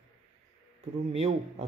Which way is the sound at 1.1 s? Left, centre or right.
Right.